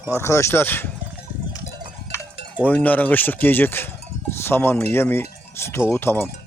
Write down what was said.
Arkadaşlar, oyunların kışlık giyecek samanı, yemi, stoğu tamam.